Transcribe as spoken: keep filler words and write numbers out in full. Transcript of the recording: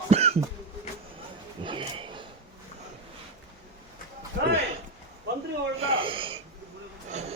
வந்துருங்க ஒழுங்கா.